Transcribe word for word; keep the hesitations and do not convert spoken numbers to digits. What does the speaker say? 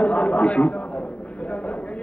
في شيء؟